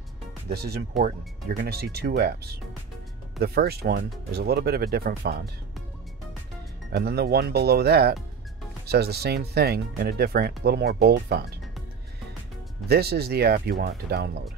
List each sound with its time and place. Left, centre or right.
0.5 s speech: right
7.0 s speech: right
12.8 s speech: right